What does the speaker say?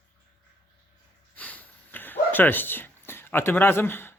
Cześć. A tym razem